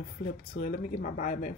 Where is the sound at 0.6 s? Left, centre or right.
Left.